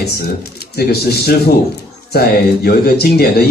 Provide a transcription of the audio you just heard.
词，这个是师父在有一个经典的。